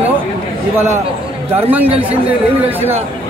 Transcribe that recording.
ఇవాళ ధర్మం గెలిచింది, నేను గెలిచిన.